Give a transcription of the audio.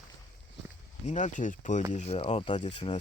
Inaczej jest powiedzieć, że o, ta dziewczyna.